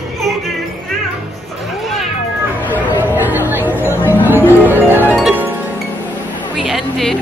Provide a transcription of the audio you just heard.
We ended